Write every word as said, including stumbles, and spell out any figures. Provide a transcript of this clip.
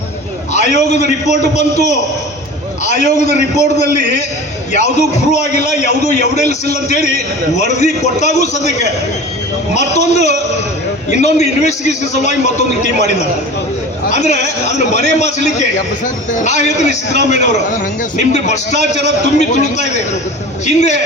ಆಯೋಗದ ರಿಪೋರ್ಟ್ ಬಂತು. ಆಯೋಗದ ರಿಪೋರ್ಟ್ದಲ್ಲಿ ಯಾವುದೂ ಪ್ರೂವ್ ಆಗಿಲ್ಲ, ಯಾವುದೂ ಎವಿಡೆನ್ಸ್ ಇಲ್ಲ ಅಂತೇಳಿ ವರದಿ ಕೊಟ್ಟಾಗೂ ಸದ್ಯಕ್ಕೆ ಮತ್ತೊಂದು ಇನ್ನೊಂದು ಇನ್ವೆಸ್ಟಿಗೇಷನ್ ಸಲುವಾಗಿ ಮತ್ತೊಂದು ಟೀಮ್ ಮಾಡಿದ್ದಾರೆ. ಅಂದ್ರೆ ಅದನ್ನ ಮರೆ ಮಾಸಲಿಕ್ಕೆ ನಾ ಹೇಳ್ತೀನಿ, ಸಿದ್ದರಾಮಯ್ಯನವರು, ನಿಮ್ದು ಭ್ರಷ್ಟಾಚಾರ ತುಂಬಿ ತುಳುಕ್ತಾ ಇದೆ ಹಿಂದೆ.